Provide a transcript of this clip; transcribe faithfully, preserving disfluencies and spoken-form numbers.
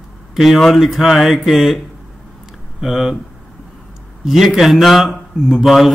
कहीं और लिखा है कि ये कहना मुबालगा।